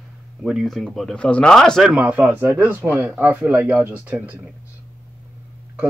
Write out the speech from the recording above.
What do you think about them thoughts? Now, I said my thoughts. At this point, I feel like y'all just tempting it.